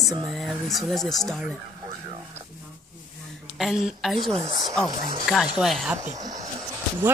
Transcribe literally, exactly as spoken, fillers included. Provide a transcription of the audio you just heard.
Similarities, so let's get started. And I just want to, oh my gosh, what happened? What?